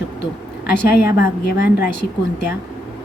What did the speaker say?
शकतो. अशा या भाग्यवान राशी कोणत्या?